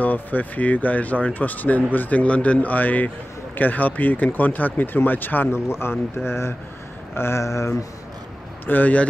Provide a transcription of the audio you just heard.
If you guys are interested in visiting London, I can help you. You can contact me through my channel, and yeah.